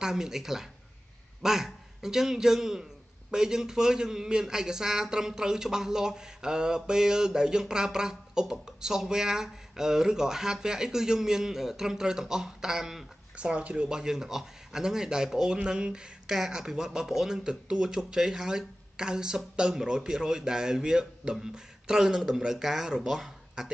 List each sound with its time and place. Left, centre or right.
0.0 s a man's voice: centre
13.4 s speech: right
13.8 s a man's voice: centre